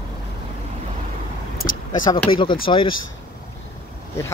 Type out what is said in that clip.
Let's have a quick look inside it. It